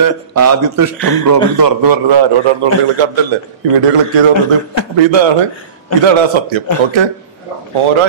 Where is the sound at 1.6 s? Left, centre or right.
Right.